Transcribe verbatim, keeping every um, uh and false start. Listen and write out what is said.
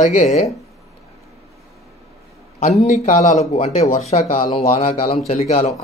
అలాగే అన్ని కాలాలకు అంటే వర్షాకాలం, వానాకాలం, చలికాలం.